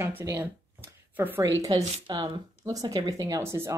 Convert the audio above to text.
Chunked it in for free because looks like everything else is